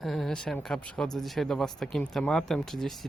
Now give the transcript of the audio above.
Siemka, przychodzę dzisiaj do Was z takim tematem. 30.